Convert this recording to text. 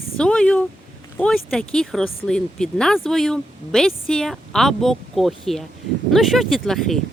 Красою ось таких рослин під назвою Бесія або Кохія. Ну що ж, дітлахи,